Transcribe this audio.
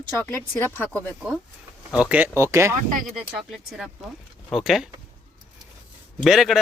Chocolate syrup ಹಾಕೋಬೇಕು. Okay okay. Hot ಆಗಿದೆ chocolate syrup. Okay, ಬೇರೆ ಕಡೆ.